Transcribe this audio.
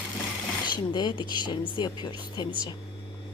Şimdi dikişlerimizi yapıyoruz temizce.